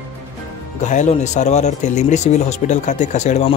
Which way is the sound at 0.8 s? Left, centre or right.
Left.